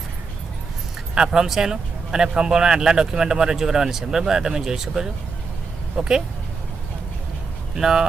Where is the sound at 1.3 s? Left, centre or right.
Centre.